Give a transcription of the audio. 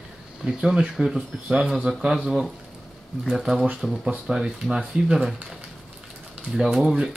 Плетеночку эту специально заказывал для того, чтобы поставить на фидеры для ловли